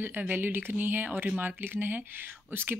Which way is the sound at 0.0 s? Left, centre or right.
Right.